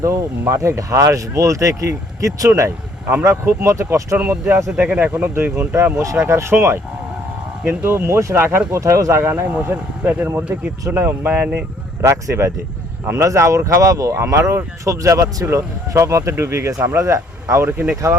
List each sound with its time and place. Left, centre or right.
0.4 s speech: right
0.8 s speech: right
4.2 s speech: right
4.8 s speech: centre
5.5 s speech: right
9.2 s speech: right
10.2 s speech: right
12.0 s speech: right
14.2 s speech: right
17.7 s speech: right